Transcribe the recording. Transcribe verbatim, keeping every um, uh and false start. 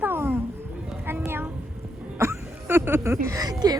안녕.